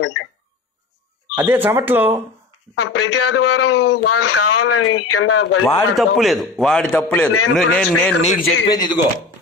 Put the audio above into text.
అదే చవట్లో ప్రతి ఆదివారం వాళ్ళు కావాలని కింద. వాడి తప్పు లేదు, వాడి తప్పు లేదు. నేను నీకు చెప్పేది ఇదిగో.